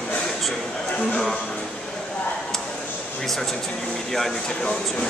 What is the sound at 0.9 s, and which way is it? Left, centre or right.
Speech, centre.